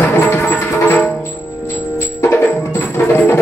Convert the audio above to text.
(no speech)